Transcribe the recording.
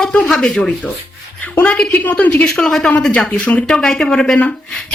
ভাবে জড়িত। ওনাকে ঠিক মতন জিজ্ঞেস করলে হয়তো আমাদের জাতীয় সঙ্গীতটাও গাইতে পারবে না।